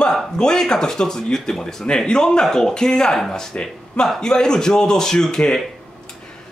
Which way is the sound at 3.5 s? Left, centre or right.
Left.